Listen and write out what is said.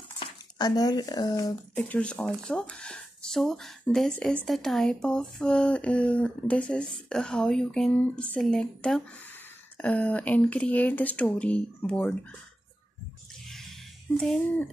other pictures also. So this is the type of this is how you can select the and create the storyboard. Then